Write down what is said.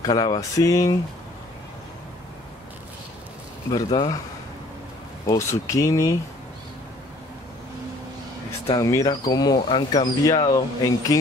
Calabacín, ¿verdad? O zucchini. Están, mira cómo han cambiado en